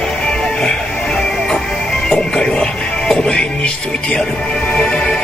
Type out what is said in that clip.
今回はこの辺にしといてやる。